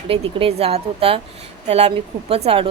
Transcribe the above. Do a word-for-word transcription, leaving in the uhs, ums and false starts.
इकडे तिकडे जात होता. त्याला आम्ही खूपच आडो.